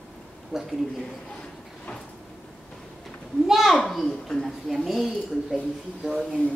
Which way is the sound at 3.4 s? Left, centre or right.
Centre.